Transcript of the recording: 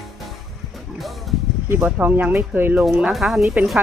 พี่บัวทองยังไม่เคยลงนะคะอันนี้เป็นครั้ง